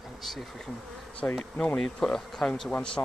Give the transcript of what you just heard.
Let's see if we can. So normally you put a comb to one side.